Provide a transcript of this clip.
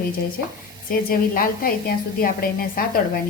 થઈ જાય છે. સેજ જેવી લાલ થાય ત્યાં સુધી આપણે એને સાતળવાની.